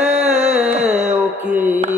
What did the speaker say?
ও কি।